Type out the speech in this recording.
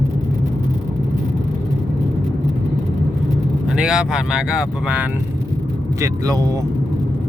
อันนี้ก็ผ่านมาก็ประมาณ 7 โล